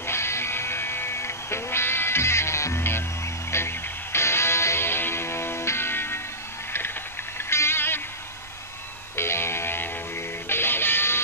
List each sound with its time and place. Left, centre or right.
0.0 s music: left
7.3 s music: left
9.1 s music: left